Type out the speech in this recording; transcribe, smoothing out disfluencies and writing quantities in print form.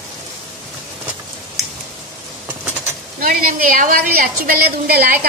ನೋಡಿ, ನಮ್ಗೆ ಯಾವಾಗಲೂ ಅಚ್ಚು ಬೆಲ್ಲದ ಉಂಡೆ ಲಾಯಕ.